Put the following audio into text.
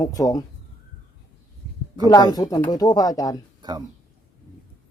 62 อยู่ล่างสุดนั่นเบอร์โทรพระอาจารย์ ครับ